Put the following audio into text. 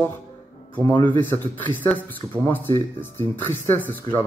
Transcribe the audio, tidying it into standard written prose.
Pour m'enlever cette tristesse, parce que pour moi c'était une tristesse ce que j'avais.